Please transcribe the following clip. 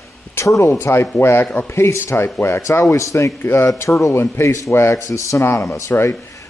Turtle type wax or paste type wax. I always think turtle and paste wax is synonymous, right?